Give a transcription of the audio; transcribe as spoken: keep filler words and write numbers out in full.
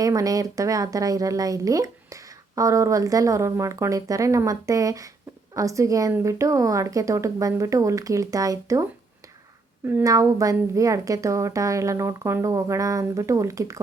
ಮನೆ ಇರ್ತವೆ, ಆ ಥರ ಇರಲ್ಲ ಇಲ್ಲಿ. ಅವ್ರವ್ರ ಹೊಲ್ದಲ್ಲಿ ಅವ್ರವ್ರು ಮಾಡ್ಕೊಂಡಿರ್ತಾರೆ. ನಮ್ಮ ಅತ್ತೆ ಹಸುಗೆ ಅಂದ್ಬಿಟ್ಟು ಅಡಿಕೆ ತೋಟಕ್ಕೆ ಬಂದುಬಿಟ್ಟು ಹುಲ್ಲು ಕೀಳ್ತಾ ಇತ್ತು. ನಾವು ಬಂದ್ವಿ, ಅಡಿಕೆ ತೋಟ ಎಲ್ಲ ನೋಡಿಕೊಂಡು ಹೋಗೋಣ ಅಂದ್ಬಿಟ್ಟು ಹುಲ್ಲು ಕಿತ್ಕೊಂಡು.